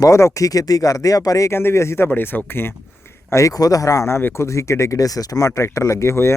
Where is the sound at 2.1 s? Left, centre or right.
Left.